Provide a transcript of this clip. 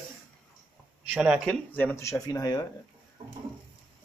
شناكل زي ما أنتم شايفين هي.